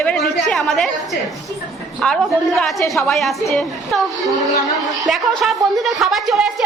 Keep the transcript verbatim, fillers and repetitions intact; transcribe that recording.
এবারে দিচ্ছে আমাদের, আরো বন্ধুরা আছে, সবাই আসছে। তো দেখো, সব বন্ধুদের খাবার চলে এসেছে।